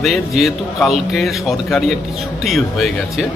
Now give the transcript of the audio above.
যেহেতু কালকে সরকারি একটি ছুটি হয়ে গেছে।